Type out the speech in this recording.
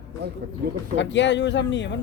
อยู่กับ คันเกียร์อยู่ซ้ำนี่มัน